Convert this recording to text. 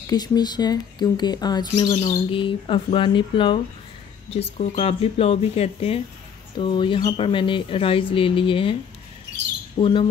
किशमिश है, क्योंकि आज मैं बनाऊंगी अफ़गानी पुलाव, जिसको काबुली पुलाव भी कहते हैं। तो यहाँ पर मैंने राइस ले लिए हैं। पूनम।